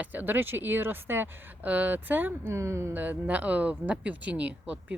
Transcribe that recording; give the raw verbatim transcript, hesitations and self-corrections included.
До речі, і росте е, це м, на, е, на півтіні. От.